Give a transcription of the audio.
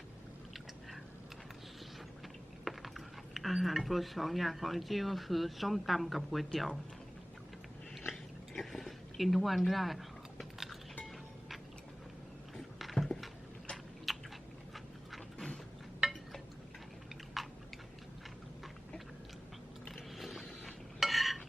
อาหารโปรดสองอย่างของจี้ก็คือส้มตำกับก๋วยเตี๋ยว กินทุกวันก็ได้